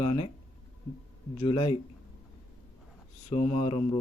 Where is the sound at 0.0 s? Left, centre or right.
Centre.